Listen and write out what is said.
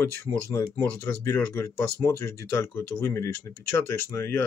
Может, разберешь, говорит, посмотришь, детальку эту вымеришь, напечатаешь, но я